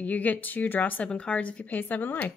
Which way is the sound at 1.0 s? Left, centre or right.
Centre.